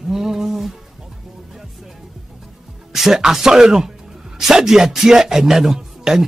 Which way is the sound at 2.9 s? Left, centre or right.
Centre.